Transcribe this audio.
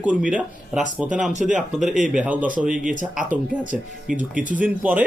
কর্মীরা রাজপথে নামছে যে আপনাদের এই বেহাল দশা হয়ে গিয়েছে, আতঙ্কে আছে। কিন্তু কিছুদিন পরে।